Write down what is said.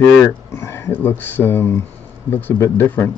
Here it looks a bit different.